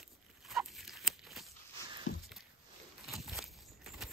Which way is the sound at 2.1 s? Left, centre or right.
Left.